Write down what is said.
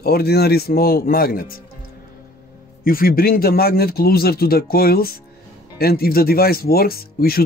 ordinary small magnet. If we bring the magnet closer to the coils and if the device works, we should